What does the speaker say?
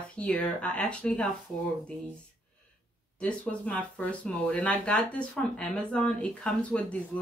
Here, I actually have four of these. This was my first mold, and I got this from Amazon. It comes with these